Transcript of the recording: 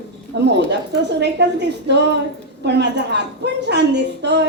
मोदक तर सुरेखच दिसतोय, पण माझा हात पण छान दिसतोय.